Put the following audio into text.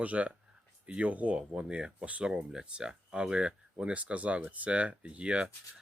Може, його вони посоромляться, але вони сказали, це є.